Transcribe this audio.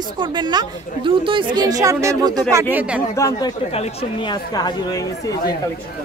করবেন না, দ্রুত স্ক্রিনশট দিয়ে দ্রুত পাঠিয়ে দেন। দুর্দান্ত একটা কালেকশন নিয়ে আজকে হাজির হয়ে গেছে। এই যে কালেকশনটা।